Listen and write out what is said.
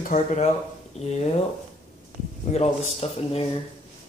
Carpet out. Yep. We got all this stuff in there.